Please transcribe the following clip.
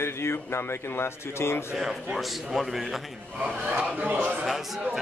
You not making the last two teams? Yeah, of course. Want to be. I mean, that's.